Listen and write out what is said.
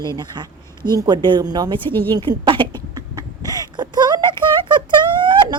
เลยนะคะ ยิ่งกว่าเดิมเนาะไม่ใช่ยิ่งขึ้นไป ขอโทษนะคะ ขอโทษน้อง